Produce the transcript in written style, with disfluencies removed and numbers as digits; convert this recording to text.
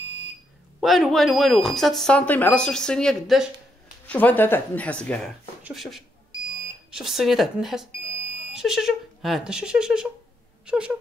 والو والو والو، 5 سنتيم على شوف الصينية قداش. شوف انت تحت النحاس كاع، شوف شوف شوف شوف الصينية تحت النحاس، شوف شوف شوف، ها انت شوف شوف شوف شوف شوف.